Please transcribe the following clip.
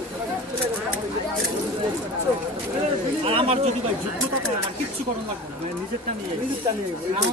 আর আমার যদি ভাই যোগ্যতা থাকে, আমার কিচ্ছু করার লাগবে না, নিজেরটা নিয়ে। নিজেরটা নিয়ে।